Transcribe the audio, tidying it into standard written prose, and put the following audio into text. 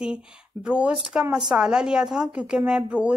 Broast का मसाला लिया था क्योंकि मैं ब्रोस्ट।